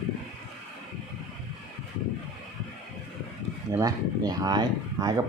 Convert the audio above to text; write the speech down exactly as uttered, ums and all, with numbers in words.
เห็นไหมนี่หายหายก็